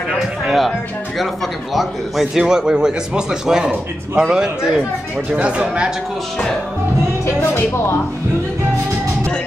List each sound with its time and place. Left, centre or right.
0.5 s speech: centre
7.2 s speech: left